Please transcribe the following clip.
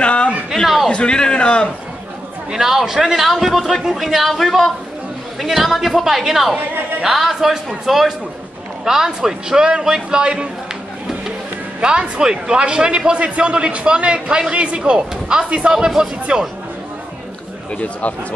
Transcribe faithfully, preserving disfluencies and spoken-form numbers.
Arm. Genau. Isoliere den Arm. Genau, schön den Arm rüberdrücken, bring den Arm rüber. Bring den Arm an dir vorbei, genau. Ja, so ist gut, so ist gut. Ganz ruhig, schön ruhig bleiben. Ganz ruhig, du hast schön die Position, du liegst vorne, kein Risiko. Erst die saubere Position. Wird jetzt achtundzwanzig.